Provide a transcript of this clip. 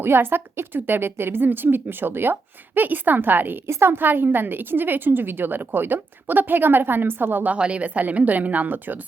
Uyarsak ilk Türk devletleri bizim için bitmiş oluyor. Ve İslam tarihi. İslam tarihinden de ikinci ve üçüncü videoları koydum. Bu da Peygamber Efendimiz sallallahu aleyhi ve sellemin dönemini anlatıyordu.